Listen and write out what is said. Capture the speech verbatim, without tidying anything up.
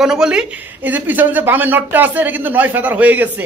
বলি, এই যে পিছনে যে বামের নটটা আছে এটা কিন্তু নয় ফেদার হয়ে গেছে।